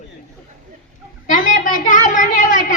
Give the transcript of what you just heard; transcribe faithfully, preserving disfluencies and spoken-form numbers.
તમે બધા મને.